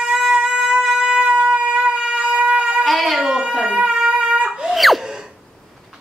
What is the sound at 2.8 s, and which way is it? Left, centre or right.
Baby cry, centre.